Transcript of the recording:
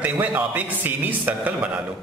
हुए आप एक सेमी सर्कल बना लो।